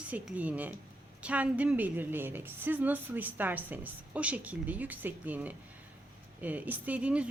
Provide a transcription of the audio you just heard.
Yüksekliğini kendim belirleyerek siz nasıl isterseniz o şekilde yüksekliğini istediğiniz.